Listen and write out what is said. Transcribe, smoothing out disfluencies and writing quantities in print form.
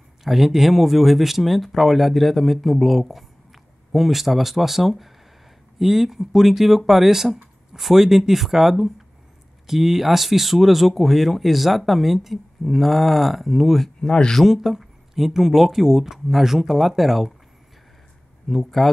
A gente removeu o revestimento para olhar diretamente no bloco como estava a situação e, por incrível que pareça, foi identificado que as fissuras ocorreram exatamente na junta entre um bloco e outro, na junta lateral. No caso